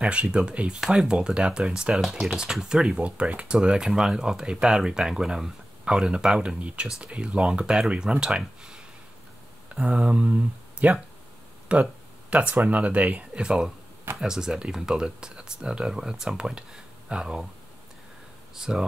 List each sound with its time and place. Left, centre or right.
0.0 s speech: right
2.0 s speech: centre; by 13.4 s right
13.4 s speech: centre
18.6 s speech: centre